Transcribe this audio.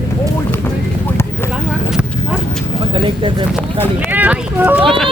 มันก็เล็กแต่หมองตะลิง